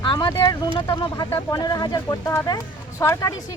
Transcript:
আমাদের ন্যূনতম ভাতা 15,000 করতে হবে। সরকারি।